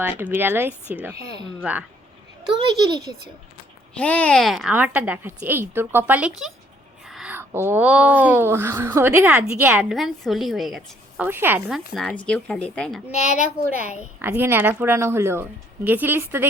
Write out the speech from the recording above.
একটা বিড়ালও এসেছিল। হ্যাঁ। বাহ। তুমি কি লিখেছো? হ্যাঁ, আমারটা দেখাচ্ছি। এই তোর কপালে কি? ও, ওদের আজকে অ্যাডভান্স হোলি হয়ে গেছে। অবশ্য অ্যাডভান্স না, আজকেও খেলে, তাই না? ন্যাড়া পোড়ায়। আজকে ন্যাড়া পোড়ানো হলো, গেছিলিস তো?